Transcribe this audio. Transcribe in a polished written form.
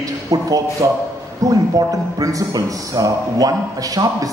Put forth two important principles. One, a sharp